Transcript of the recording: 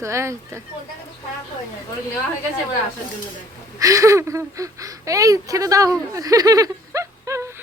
তো এই তো। ওর নেওয়া হয়ে গেছে, এবার আসার জন্য দেখো। এই খেতে দাও।